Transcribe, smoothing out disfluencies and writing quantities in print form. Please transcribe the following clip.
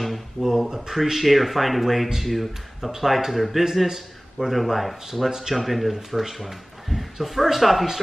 Will appreciate or find a way to apply to their business or their life. So let's jump into the first one. So first off, he